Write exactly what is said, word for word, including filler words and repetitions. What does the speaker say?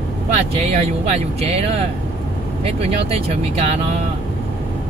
Ba chế à dù ba dù chế đó hết tụi nhau tới chờ mình cả nó.